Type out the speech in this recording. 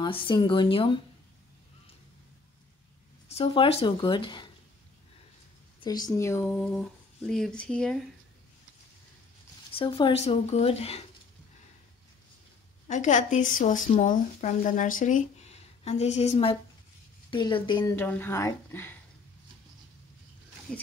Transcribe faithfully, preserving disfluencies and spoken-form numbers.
Syngonium. So far so good. There's new leaves here. So far so good. I got this so small from the nursery, and this is my philodendron heart. It's